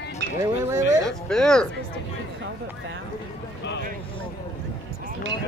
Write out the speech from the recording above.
Wait, wait, wait, wait. That's fair. Supposed to be called a foul.